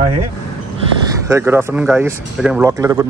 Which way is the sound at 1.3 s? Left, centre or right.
Centre.